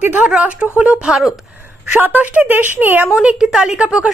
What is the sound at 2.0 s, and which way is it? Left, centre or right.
A woman's voice, right.